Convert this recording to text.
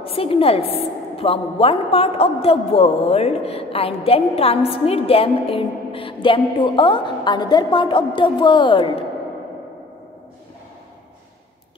Signals from one part of the world and then transmit them to another part of the world.